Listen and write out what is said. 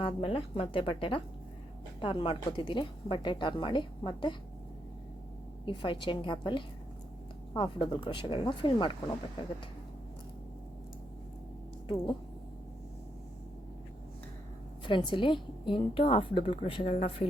ಆದಮೇಲೆ ಮತ್ತೆ ಬಟ್ಟೆನ ಟರ್ನ್ ಮಾಡ್ಕೋತಿದ್ದೀನಿ. ಬಟ್ಟೆ ಟರ್ನ್ ಮಾಡಿ ಮತ್ತೆ ಈ 5 ಚೈನ್ ಗ್ಯಾಪಲ್ಲಿ ಹಾಫ್ ಡಬಲ್ ಕ್ರೋಶಗಳನ್ನ ಫಿಲ್ ಮಾಡ್ಕೊಂಡು ಹೋಗ್ಬೇಕಾಗುತ್ತೆ. 2. ಫ್ರೆಂಡ್ಸ್, ಇಲ್ಲಿ 8 ಹಾಫ್ ಡಬಲ್ ಕ್ರೋಶಗಳನ್ನ ಫಿಲ್.